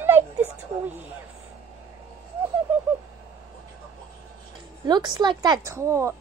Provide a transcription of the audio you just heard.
Like this toy. Looks like that toy.